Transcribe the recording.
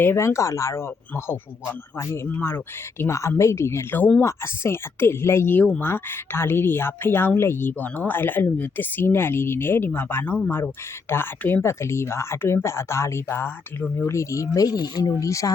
11 color တော့မဟုတ်ဘူးပေါ့နော်။ဒီမှာမမတို့ဒီမှာအမိတ်တွေနဲ့လုံးဝအစင်အစ်စ်လက်ရေးဟိုမှာဒါလေးတွေကဖျောင်းလက်ရေးပေါ့နော်။အဲ့လိုမျိုးတစ်စီးနံ့လေးတွေနဲ့ဒီမှာပါနော်မမတို့ဒါအတွင်းဘက်ကလေးပါ၊အတွင်းဘက်အသားလေးပါ။ဒီလိုမျိုးလေးတွေ made in Indonesia။